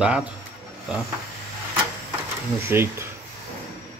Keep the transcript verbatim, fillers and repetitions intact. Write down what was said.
Tá? No jeito.